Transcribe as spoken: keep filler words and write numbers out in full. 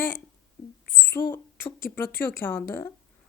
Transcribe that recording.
Su çok yıpratıyor kağıdı.